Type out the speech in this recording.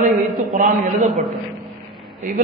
வைத்து குர்ஆன் எழுதப்பட்டது.